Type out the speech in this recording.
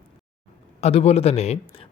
അതുപോലെ തന്നെ.